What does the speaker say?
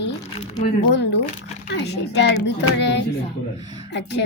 বন্দুক, আর সেটার ভিতরে আছে।